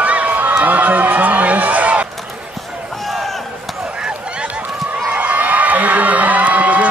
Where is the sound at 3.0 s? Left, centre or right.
Centre.